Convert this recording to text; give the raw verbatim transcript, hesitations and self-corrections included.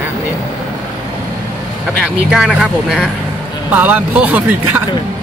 นี่ แอบแอบมีก้างนะครับผมนะฮะ ปลาบ้านพ่อมีก้าง